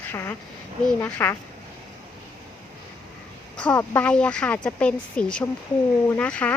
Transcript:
คะ นี่นะคะ ขอบใบอะค่ะจะเป็นสีชมพูนะคะ